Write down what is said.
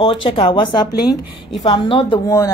Or check our WhatsApp link. If I'm not the one